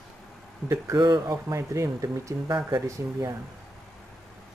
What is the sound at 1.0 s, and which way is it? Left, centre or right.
Speech, right.